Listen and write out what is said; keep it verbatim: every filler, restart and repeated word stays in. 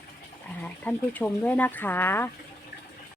อ่าท่านผู้ชมด้วยนะคะ